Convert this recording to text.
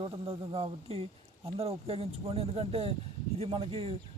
ఇవ్వటం జరుగుతుంది. కాబట్టి అందరూ ఉపయోగించుకొని, ఎందుకంటే ఇది మనకి.